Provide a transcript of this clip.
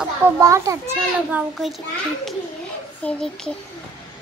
आपको बहुत अच्छा लगा होगा। ये देखिए।